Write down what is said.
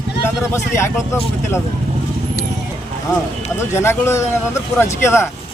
ಇಲ್ಲಾಂದ್ರೆ ಬಸ್ ಅದು ಯಾಕೆ ಬರ್ತದ ಗೊತ್ತಿಲ್ಲ ಅದು. ಹಾಂ, ಅದು ಜನಗಳು ಏನದಂದ್ರೆ ಪೂರ ಅಂಜಿಕೆ ಅದ.